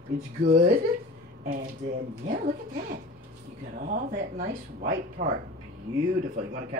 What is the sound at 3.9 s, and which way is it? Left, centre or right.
Speech, right.